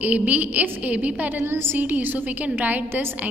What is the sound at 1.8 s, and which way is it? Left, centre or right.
A woman's voice, right.